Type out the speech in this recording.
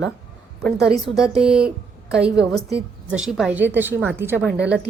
पण तरीसुद्धा ते काही व्यवस्थित जशी पाहिजे तशी मातीच्या भांड्याला ती.